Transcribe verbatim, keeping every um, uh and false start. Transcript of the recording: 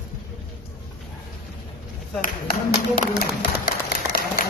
Asante.